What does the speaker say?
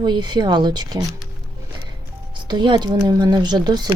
Фіалочки. Стоять вони в мене вже досить.